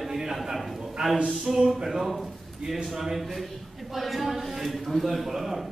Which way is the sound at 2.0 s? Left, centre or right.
Centre.